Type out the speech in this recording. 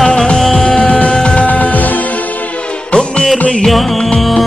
ओ मेरे यार।